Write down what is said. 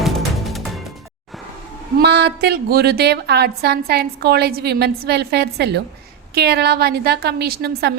മാത്തിൽ Gurudev Arts and Science College Women's Welfare സെല്ലും കേരള വനിതാ കമ്മീഷനും.